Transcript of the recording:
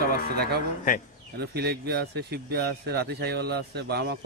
বাচ্চা দেখাবো। হ্যাঁ। এখানে ফিলেকবি আছে, শিববি আছে, রাতি সাইওয়ালা আছে, বামা।